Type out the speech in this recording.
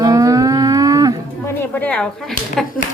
มื่อนี้ไม่ได้เอาค่ะ